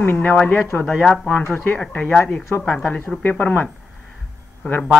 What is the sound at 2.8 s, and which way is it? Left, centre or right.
Speech, left.